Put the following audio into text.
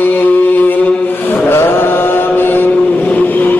آمين.